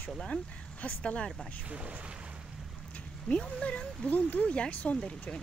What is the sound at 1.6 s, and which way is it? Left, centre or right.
Speech, right.